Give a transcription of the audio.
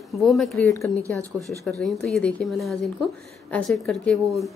वो मैं क्रिएट करने की आज कोशिश कर रही हूँ। तो ये देखिए मैंने आज इनको ऐसे करके वो।